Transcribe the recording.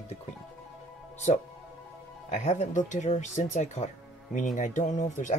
The queen. So, I haven't looked at her since I caught her, meaning I don't know if there's